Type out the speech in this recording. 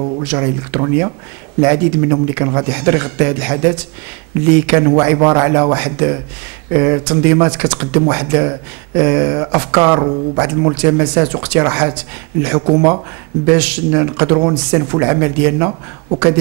والجرائد الإلكترونية. العديد منهم اللي كان غادي يحضر يغطي هذا الحدث اللي كان هو عبارة على واحد تنظيمات كتقدم واحد أفكار وبعض الملتمسات واقتراحات للحكومة باش نقدروا نستأنفوا العمل ديالنا. وكذلك.